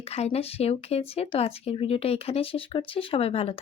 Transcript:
খায় না সেও খেয়েছে। তো আজকের ভিডিওটা এখানেই শেষ করছি। সবাই ভালো।